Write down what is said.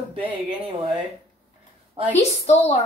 Big anyway. Like, he stole our.